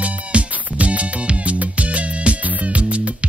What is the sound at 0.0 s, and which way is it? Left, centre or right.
Music, right.